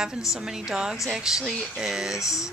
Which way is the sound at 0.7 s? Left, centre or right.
Centre.